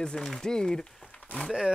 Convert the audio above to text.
Is indeed this.